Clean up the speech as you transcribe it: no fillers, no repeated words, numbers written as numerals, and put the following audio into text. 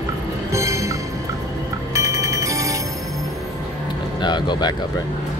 Go back up, right?